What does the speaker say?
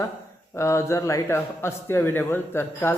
जर लाईट असते अवेलेबल तर काल.